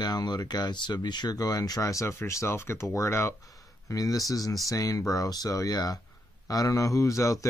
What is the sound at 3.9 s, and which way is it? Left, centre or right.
Speech, left.